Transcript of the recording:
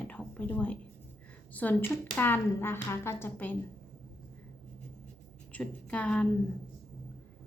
86 ไปด้วย ส่วนชุดกันนะคะก็จะเป็น ชุดกัน